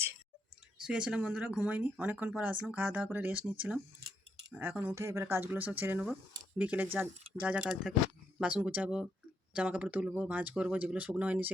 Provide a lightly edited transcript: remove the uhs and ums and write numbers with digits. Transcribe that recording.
শুয়েছিলাম বন্ধুরা, ঘুমোইনি। অনেকক্ষণ পর আসলাম, খাওয়া দাওয়া করে রেস্ট নিচ্ছিলাম। এখন উঠে এবারে কাজগুলো সব ছেড়ে নেবো। বিকেলে যা যা যা কাজ থাকে, বাসন গুছাবো, জামা কাপড় তুলবো, ভাঁজ করবো, যেগুলো শুকনো হয়নি।